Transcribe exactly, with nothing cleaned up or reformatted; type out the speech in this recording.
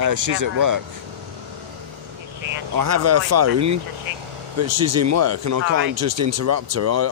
Uh, she's at work. Is she? And I have her phone, but she's in work and I can't just interrupt her. I,